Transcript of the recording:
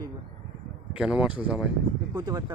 কেন মারছে জামাই? কইতে পারতাম।